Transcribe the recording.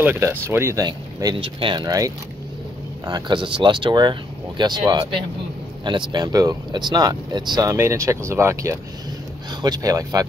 Look at this. What do you think? Made in Japan, right? Because it's lusterware. Well, guess what? It's bamboo. And it's bamboo. It's not. It's made in Czechoslovakia. What'd you pay, like $5?